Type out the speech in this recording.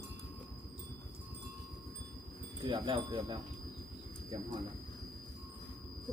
เกือบแล้ว เกือบแล้ว เกือบฮอดแล้ว.